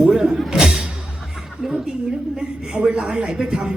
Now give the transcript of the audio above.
เลยล่ะ รู้ดีนะคุณนะ เอาเวลาไหนไปทำ